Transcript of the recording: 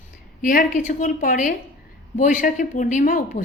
ইহার কিছুক্ষণ পরে বৈশাখী পূর্ণিমা।